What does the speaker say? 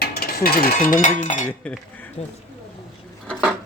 수술이 성공적인지.